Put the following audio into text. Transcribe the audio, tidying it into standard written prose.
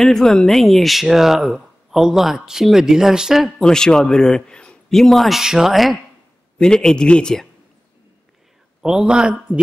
Men yeşâ'u. Allah kime dilerse ona şifa verir. Bima şa'e ve edviyeti. Allah.